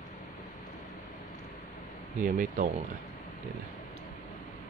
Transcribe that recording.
นี่ยังไม่ตรงอ่ะ เดี๋ยวนะ